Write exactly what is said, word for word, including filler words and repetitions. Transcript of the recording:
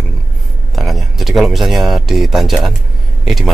Tangannya. Jadi kalau misalnya di tanjakan ini di.